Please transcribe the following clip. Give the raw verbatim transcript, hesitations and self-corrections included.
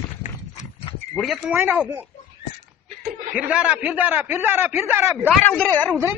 गुड़िया तुम वहीं रहो। फिर जा रहा, फिर जा रहा, फिर जा रहा, फिर जा रहा, जा रहा उधर, अरे उधर।